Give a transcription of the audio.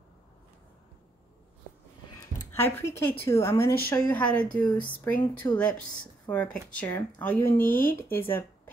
Hi Pre-K2, I'm going to show you how to do spring tulips for a picture. All you need is a